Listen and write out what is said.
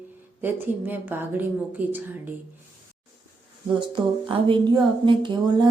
તેથી મેં પાઘડી મૂકી છાંડી. દોસ્તો, આ વિડીયો આપને કેવો લાગ્યો?